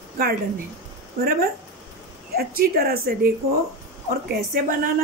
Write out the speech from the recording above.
Garden है, बराबर। अच्छी तरह से देखो और कैसे बनाना।